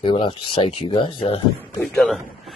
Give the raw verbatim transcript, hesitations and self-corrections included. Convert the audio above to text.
Okay, well, I have to say to you guys, uh, we've done a